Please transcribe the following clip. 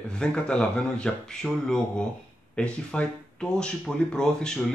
Δεν καταλαβαίνω για ποιο λόγο έχει φάει τόση πολύ προώθηση ο.